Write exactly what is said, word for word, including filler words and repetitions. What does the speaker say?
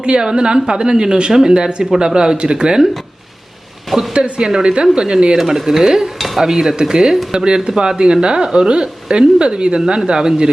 இட்லியாக வந்து நான் பதினஞ்சு நிமிஷம் இந்த அரிசி போட்டு அப்புறம் அவிச்சிருக்கிறேன். குத்தரிசி என்றபடி தான் கொஞ்சம் நேரம் எடுக்குது அவிகிறதுக்கு. அப்படி எடுத்து பார்த்தீங்கன்னா ஒரு எண்பது வீதம் தான் இது அவிஞ்சிருக்கு.